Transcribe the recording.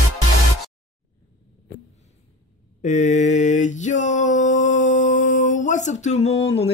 Et yo, what's up tout le monde, on est